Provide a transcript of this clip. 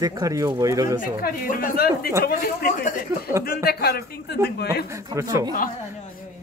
데칼이요 뭐 이러면서. 데칼이 이러면서 근데 저거 빙 이제 눈 데칼을 삥 뜯는 거예요? 그렇죠. 아니요, 아니요.